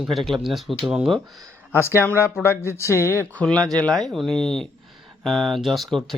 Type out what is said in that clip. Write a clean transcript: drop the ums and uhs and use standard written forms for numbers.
Fighter club Dinajpur Uttarbanga. আজকে আমরা product দিচ্ছি খুলনা জেলায়। উনি জসকোট থেকে।